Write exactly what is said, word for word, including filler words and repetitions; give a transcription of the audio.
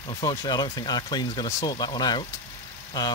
Unfortunately, I don't think Arclean's going to sort that one out. Um,